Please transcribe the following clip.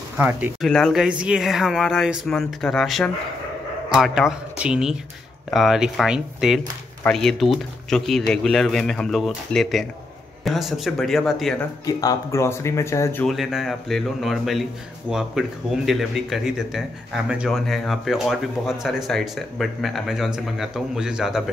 हाँ ठीक। फिलहाल गाइज ये है हमारा इस मंथ का राशन, आटा, चीनी, रिफाइंड तेल और ये दूध जो कि रेगुलर वे में हम लोग लेते हैं। यहाँ सबसे बढ़िया बात यह है ना कि आप ग्रॉसरी में चाहे जो लेना है आप ले लो, नॉर्मली वो आपको होम डिलीवरी कर ही देते हैं। अमेजोन है यहाँ पे और भी बहुत सारे साइट्स है, बट मैं अमेजोन से मंगाता हूँ, मुझे ज़्यादा।